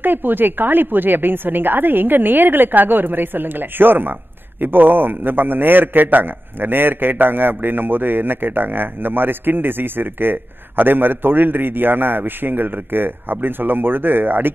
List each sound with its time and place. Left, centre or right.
0.0 s a woman's voice: right